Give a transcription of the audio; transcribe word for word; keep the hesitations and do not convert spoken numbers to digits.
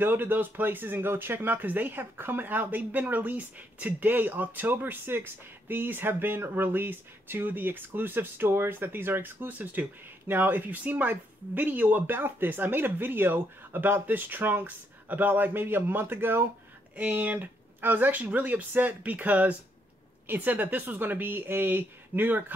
Go to those places and go check them out because they have come out. They've been released today, October sixth. These have been released to the exclusive stores that these are exclusives to. Now, if you've seen my video about this, I made a video about this Trunks about like maybe a month ago, and I was actually really upset because it said that this was gonna be a New York